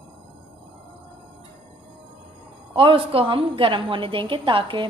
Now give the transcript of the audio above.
और उसको हम गर्म होने देंगे ताकि।